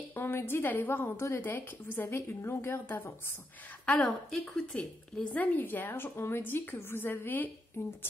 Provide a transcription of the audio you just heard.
On me dit d'aller voir en dos de deck, vous avez une longueur d'avance. Alors, écoutez, les amis vierges, on me dit que vous avez une